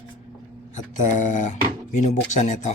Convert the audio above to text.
At binubuksan ito.